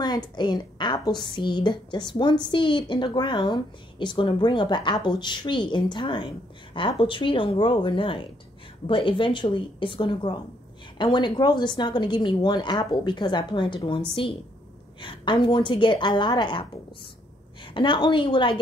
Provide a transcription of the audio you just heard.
Plant an apple seed, just one seed in the ground, it's going to bring up an apple tree in time. An apple tree don't grow overnight, but eventually it's going to grow. And when it grows, it's not going to give me one apple because I planted one seed. I'm going to get a lot of apples. And not only will I